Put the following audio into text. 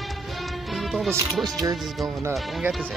What's with all the sports jerseys going up? I got this.